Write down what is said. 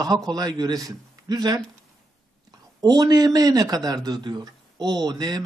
Daha kolay göresin. Güzel. ONM ne kadardır diyor. ONM.